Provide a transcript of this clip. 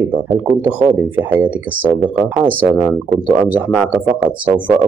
هل كنت خادم في حياتك السابقة؟ حسنا، كنت أمزح معك فقط. سوف.